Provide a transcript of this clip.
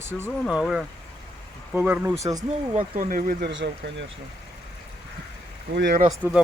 Сезону, але повернувся знову в АТО, не видержав, звісно. Коли я раз туди.